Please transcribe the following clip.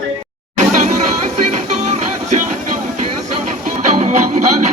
తను రాసిండు రాజ్యాంగం దేశం అందరి.